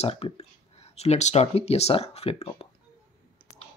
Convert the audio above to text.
SR flip-flop. So let's start with SR flip-flop.